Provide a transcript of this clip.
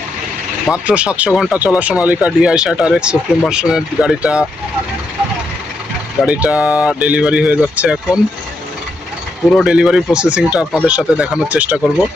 মাত্র 700 ঘন্টা চলা সোনালিকা DI 60 RX supreme ভার্সনের গাড়িটা ডেলিভারি হয়ে যাচ্ছে এখন। পুরো ডেলিভারি প্রসেসিংটা আপনাদের সাথে দেখানোর চেষ্টা করব।